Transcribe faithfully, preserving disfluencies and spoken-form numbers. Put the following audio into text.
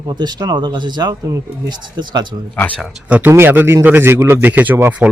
প্রতিষ্ঠান, ওদের কাছে যাও, তুমি নিশ্চিত কাজ হবে। আচ্ছা আচ্ছা, তা তুমি এতদিন ধরে যেগুলো দেখেছো বা ফলো।